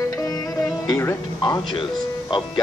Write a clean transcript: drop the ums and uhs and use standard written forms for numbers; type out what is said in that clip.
Erect arches of